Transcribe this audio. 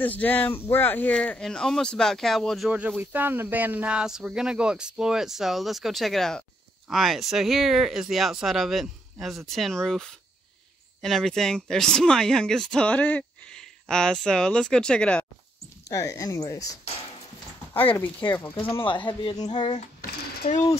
This gem, we're out here in almost about Cadwell, Georgia. We found an abandoned house. We're gonna go explore it, so let's go check it out. All right, so here is the outside of it. It has a tin roof and everything. There's my youngest daughter. So let's go check it out. All right, anyways, I gotta be careful because I'm a lot heavier than her. Tail.